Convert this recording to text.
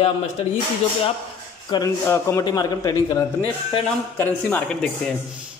Mustard, ये चीज़ों पे आप कमोडिटी मार्केट में ट्रेडिंग कर रहे हैं। तो नेक्स्ट फ्रेंड हम करेंसी मार्केट देखते हैं।